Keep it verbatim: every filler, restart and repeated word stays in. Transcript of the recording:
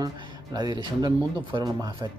La dirección del mundo fueron los más afectados.